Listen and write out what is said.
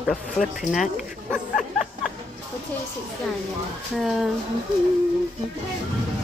The flipping heck. For 269.